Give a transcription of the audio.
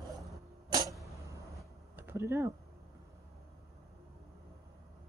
To put it out.